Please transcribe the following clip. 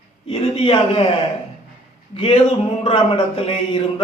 இறுதியாக கேது மூன்றாம் இடத்திலே.